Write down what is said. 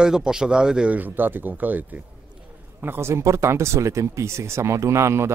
Credo possa dare dei risultati concreti. Una cosa importante sono le tempistiche, siamo ad un anno.